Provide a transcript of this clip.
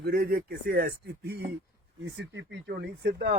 ویرے، جے کسے ایس ٹی پی، ای سی ٹی پی چوں نہیں، سدھا۔